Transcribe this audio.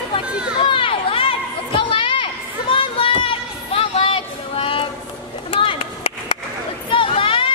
Lexi, come on, Lex. Let's go, Lex. Come on, Lex. Come on, Lex. Lex. Come on. Let's go, Lex.